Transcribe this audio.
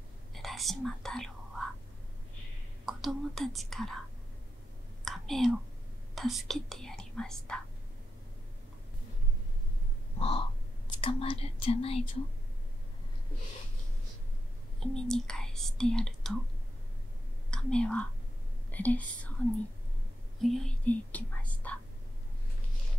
浦島太郎は子供たちから亀を助けてやりました。もう捕まるんじゃないぞ。海に帰してやると、亀はうれしそうに泳いでいきました。